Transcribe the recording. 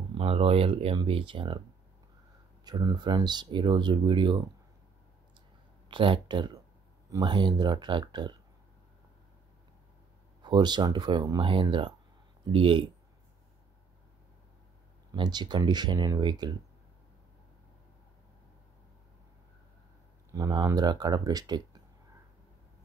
మన royal MV channel. చూడండి friends, ఈరోజు video tractor Mahindra tractor 475 Mahindra DI, మంచి కండిషన్ అయిన వెహికల్, మన ఆంధ్ర కడప డిస్టిక్.